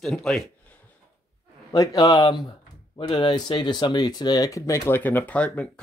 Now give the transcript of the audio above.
Instantly. Like, what did I say to somebody today? I could make like an apartment